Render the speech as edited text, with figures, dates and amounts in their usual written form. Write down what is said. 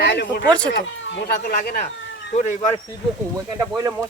পড়ছে তো। মশা তো লাগে না তোর, এবার পিটবো খুব, ওইখানটা বইলে মশা।